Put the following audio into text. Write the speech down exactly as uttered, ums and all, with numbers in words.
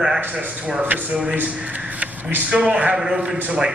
Access to our facilities. We still won't have it open to like.